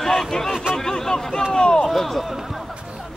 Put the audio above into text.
Dzięki, wyżej, tylko w tyłu!